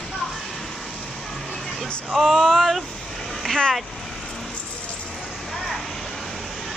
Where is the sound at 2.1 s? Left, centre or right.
Centre.